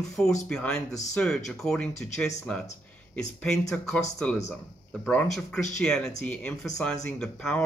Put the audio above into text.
Force behind the surge, according to Chestnut, is Pentecostalism, the branch of Christianity emphasizing the power